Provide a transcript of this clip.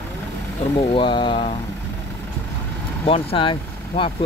Một bộ bonsai hoa phượng.